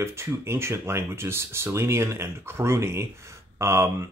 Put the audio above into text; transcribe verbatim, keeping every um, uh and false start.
Have two ancient languages, Selenian and Krooni. Um,